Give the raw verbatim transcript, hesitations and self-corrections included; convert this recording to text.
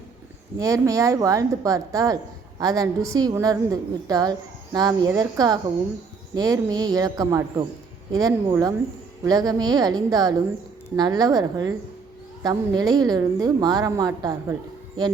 நேர்மையாய் வாழ்ந்து பார்த்தால், அதன் ருசி உணர்ந்து விட்டால் நாம் எதற்காகவும் நேர்மையை இழக்க மாட்டோம். இதன் மூலம் உலகமே அழிந்தாலும் நல்லவர்கள் தம் நிலையிலிருந்து மாறமாட்டார்கள்.